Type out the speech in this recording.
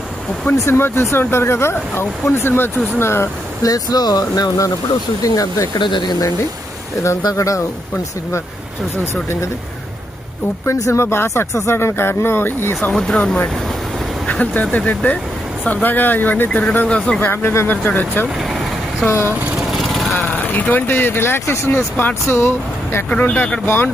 ఉప్పెన cinema చూసే ఉంటారు కదా, ఆ ఉప్పెన సినిమా చూసిన ప్లేస్లో నేను ఉన్నాను. ఇప్పుడు షూటింగ్ అంతా ఇక్కడే జరిగిందండి. ఇదంతా కూడా ఉప్పెన సినిమా చూసిన షూటింగ్ ఇది. ఉప్పెన సినిమా బాగా సక్సెస్ అవడానికి కారణం ఈ సముద్రం అన్నమాట. అంచేత ఏంటంటే సరదాగా ఇవన్నీ తిరగడం కోసం ఫ్యామిలీ మెంబర్స్ తోటి వచ్చాం. సో ఇటువంటి రిలాక్సేషన్ స్పాట్స్ ఎక్కడుంటే అక్కడ బాగుంటుంది.